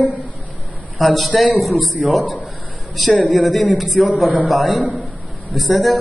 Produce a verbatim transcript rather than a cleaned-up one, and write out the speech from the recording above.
על שתי אוכלוסיות של ילדים עם פציעות בגפיים, בסדר?